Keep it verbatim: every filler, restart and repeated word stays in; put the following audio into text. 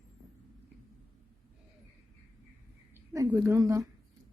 Tak wygląda.